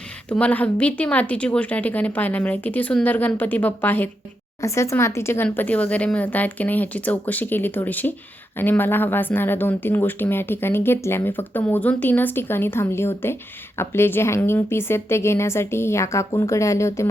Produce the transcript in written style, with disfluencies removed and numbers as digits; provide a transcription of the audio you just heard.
तुम्हाला हवी ती मातीची गोष्ट या ठिकाणी पाहायला मिळेल. किती सुंदर गणपती बाप्पा आहेत. असेच मातीचे गणपती वगैरे मिळत आहेत की नाही ह्याची चौकशी केली थोडीशी आणि मला हवा असणाऱ्या 2-3 गोष्टी मी या ठिकाणी घेतल्या. मी फक्त मोजून 3च ठिकाणी थांबली होते. आपले जे हँगिंग पीस आहेत ते घेण्यासाठी या काकूंकडे आले होते.